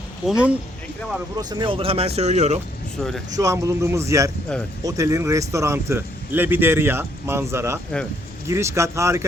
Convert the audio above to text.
Onun Ekrem abi, burası ne olur hemen söylüyorum. Söyle. Şu an bulunduğumuz yer otelin restorantı Lebideria manzara. Evet. Giriş kat harika.